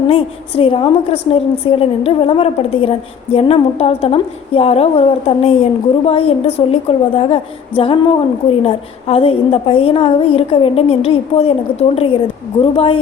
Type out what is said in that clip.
தன்னை ஸ்ரீ ராமகிருஷ்ணரின் சீடன் என்று விளம்பரப்படுத்துகிறான். என்ன முட்டாள்தனம்! யாரோ ஒருவர் தன்னை என் குருபாய் என்று சொல்லிக் கொள்வதாக ஜகன்மோகன் கூறினார். அது இந்த பையனாகவே இருக்க வேண்டும் என்று இப்போது எனக்கு தோன்றுகிறது. குருபாய்.